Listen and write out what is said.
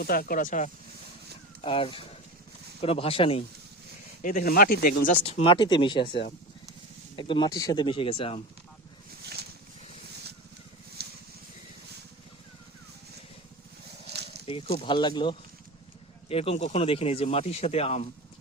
করা ছাড়া আর কোনো ভাষা নেই। এই দেখেন মাটিতে একদম জাস্ট মাটিতে মিশে আছে আম, একদম মাটির সাথে মিশে গেছে আম। দেখে খুব ভালো লাগলো, এরকম কখনো দেখিনি যে মাটির সাথে আম।